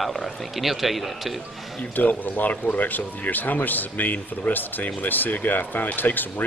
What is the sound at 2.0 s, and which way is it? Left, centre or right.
Speech, left.